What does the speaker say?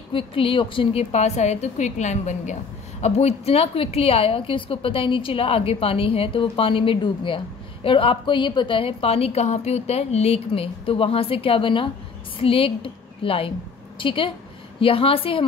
Quickly oxygen के पास आया तो क्विक लाइम बन गया। अब वो इतना क्विकली आया कि उसको पता ही नहीं चला आगे पानी है, तो वो पानी में डूब गया। और आपको ये पता है पानी कहाँ पे होता है, लेक में, तो वहाँ से क्या बना, स्लेक्ड लाइम। ठीक है, यहाँ से हम।